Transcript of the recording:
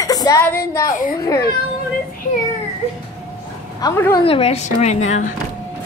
That did not work. Oh, his hair. I'm gonna go in the restroom right now.